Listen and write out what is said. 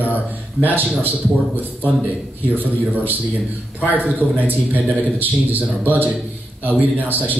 Are matching our support with funding here for the university. And prior to the COVID-19 pandemic and the changes in our budget, we announced actually